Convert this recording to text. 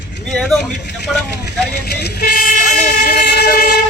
మీ ఏదో మీకు చెప్పడం జరిగింది. కానీ మీరు మాత్రం.